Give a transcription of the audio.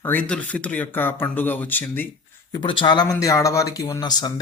ఈదుల్ ఫిత్ర్ యొక్క పండుగ వచ్చింది. ఇప్పుడు చాలామంది ఆడవారికి ఉన్న సందేహం.